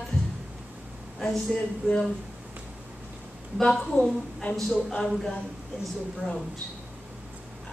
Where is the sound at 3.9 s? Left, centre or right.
Left.